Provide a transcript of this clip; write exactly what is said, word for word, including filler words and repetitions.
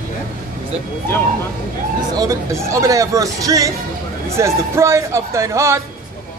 This is Obadiah verse three. It says, the pride of thine heart.